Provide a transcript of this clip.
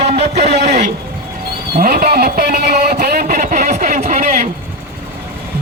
అంబేద్కర్ గారి 134వ జయంతిని పురస్కరించుకొని.